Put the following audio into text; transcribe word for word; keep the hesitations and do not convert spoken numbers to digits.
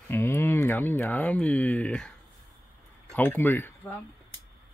Hum, nhame, nhame. Vamos comer. Vamos.